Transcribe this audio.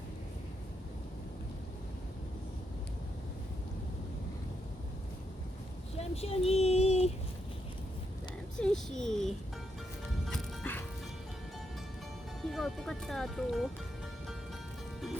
샴션이, 쌈슨씨. 비가 올 것 같다 또.